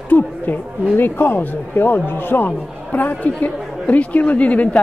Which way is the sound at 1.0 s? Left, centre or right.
Left.